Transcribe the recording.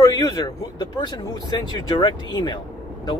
For a user, the person who sends you direct email, the